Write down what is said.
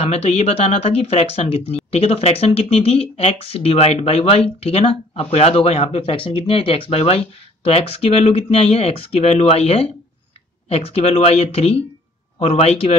हमें तो ये बताना था कि फ्रैक्शन कितनी, ठीक है। तो फ्रैक्शन कितनी थी, x divide by Y, ठीक है ना, आपको याद होगा यहाँ पे फ्रैक्शन कितनी आई थी, x by Y. तो x की वैल्यू कितनी आई है, x की वैल्यू आई है, x की वैल्यू आई है 3 और y की वैल्यू।